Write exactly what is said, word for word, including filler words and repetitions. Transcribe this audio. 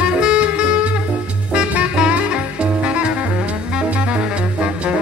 (no speech)